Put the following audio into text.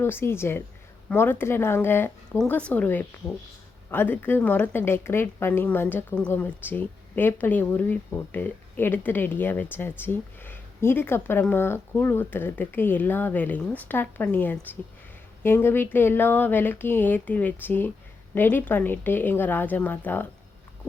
Procedure. முறத்தில் நாங்கள் பொங்க சோறு வைப்போம். அதுக்கு முறத்தை டெக்கரேட் பண்ணி மஞ்சள் குங்குமம் வச்சு வேப்பிலையை உருவி போட்டு எடுத்து ரெடியாக வச்சாச்சு. இதுக்கப்புறமா கூழ் ஊற்றுறதுக்கு எல்லா வேலையும் ஸ்டார்ட் பண்ணியாச்சு. எங்கள் வீட்டில் எல்லா விளக்கையும் ஏற்றி வச்சு ரெடி பண்ணிவிட்டு எங்கள் ராஜமாதா.